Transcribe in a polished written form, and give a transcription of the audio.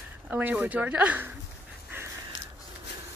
Atlanta, Georgia.